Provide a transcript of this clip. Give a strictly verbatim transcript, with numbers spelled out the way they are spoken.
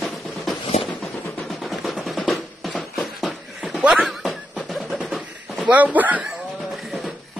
Baba.